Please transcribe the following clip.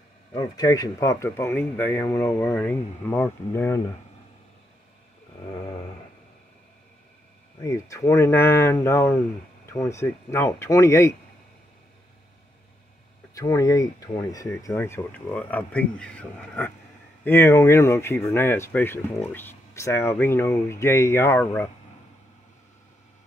Notification popped up on eBay. I went over and he marked it down to I think it's $29.26. No, 28. 28.26. I think so it was a piece. So you ain't gonna get them no cheaper than that, especially for Salvino's JR.